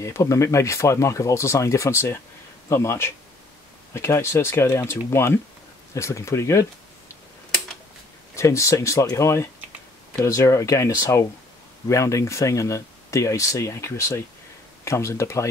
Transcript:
Yeah, probably maybe 5 microvolts or something difference there. Not much. Okay, so let's go down to 1. That's looking pretty good. 10's sitting slightly high. Got a 0 again. This whole rounding thing and the DAC accuracy comes into play.